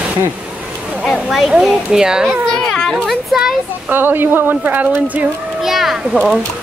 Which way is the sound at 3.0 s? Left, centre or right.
Centre.